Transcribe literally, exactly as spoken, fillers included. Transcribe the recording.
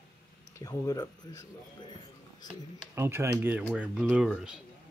Okay, hold it up just a little bit. See. I'm trying to get it where it blurs.